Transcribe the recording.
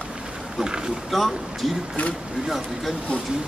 Donc autant dire que l'Union africaine continue.